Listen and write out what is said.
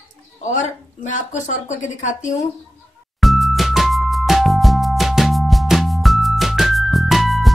और मैं आपको सर्व करके दिखाती हूँ।